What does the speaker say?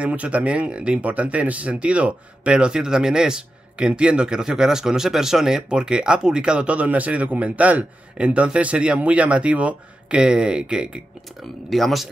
Mucho también de importante en ese sentido, pero lo cierto también es que entiendo que Rocío Carrasco no se persone porque ha publicado todo en una serie documental, entonces sería muy llamativo que digamos,